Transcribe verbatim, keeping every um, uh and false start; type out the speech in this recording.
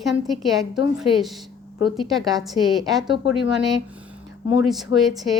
এখান থেকে একদম ফ্রেশ প্রতিটা গাছে এত পরিমাণে মরিচ হয়েছে।